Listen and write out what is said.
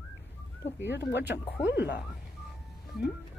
都别我整困了。嗯。